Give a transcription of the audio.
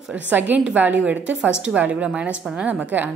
Second value எடுத்து first வேல்யூவில் minus பண்ணால் நமக்கு.